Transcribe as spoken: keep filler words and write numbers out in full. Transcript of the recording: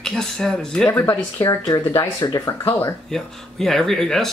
I guess that is it. Everybody's character, the dice are different color. Yeah, yeah. Every that's.